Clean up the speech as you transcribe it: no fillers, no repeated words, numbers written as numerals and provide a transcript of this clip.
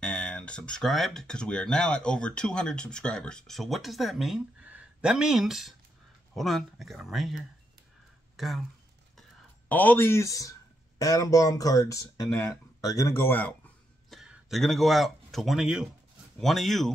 And subscribed, because we are now at over 200 subscribers. So what does that mean? That means, hold on, I got them right here. Got them. All these Atom Bomb cards and that are going to go out. They're going to go out to one of you. One of you.